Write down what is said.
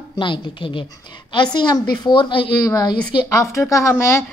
9 लिखेंगे। ऐसे ही हम बिफोर, इसके आफ्टर का हम है।